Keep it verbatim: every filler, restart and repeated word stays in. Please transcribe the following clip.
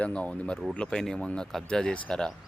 విధంగా ఉంది. మరి రోడ్లపైన ఏమన్నా కబ్జా చేశారా?